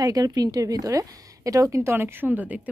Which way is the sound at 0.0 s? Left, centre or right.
Right.